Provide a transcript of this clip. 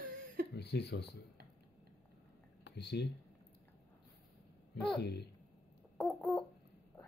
美味しいソース。美味しい？美味しい？ここ。